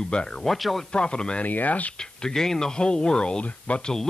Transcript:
Better. What shall it profit a man, he asked, to gain the whole world, but to